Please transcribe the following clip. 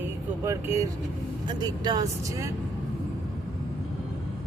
Eco পার্কের দিকটা আসছে।